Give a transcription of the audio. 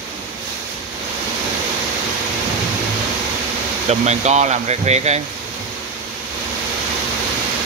Trùm màn co làm rẹt rẹt ấy.